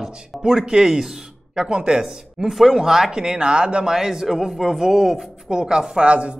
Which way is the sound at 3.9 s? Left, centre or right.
Centre.